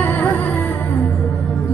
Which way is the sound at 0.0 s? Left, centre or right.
Left.